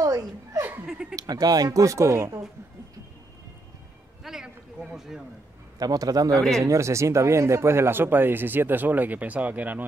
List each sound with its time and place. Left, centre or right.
0.0 s chuckle: right
1.1 s speech: right
4.2 s a sound: centre
4.9 s speech: centre
5.8 s speech: right
6.6 s speech: right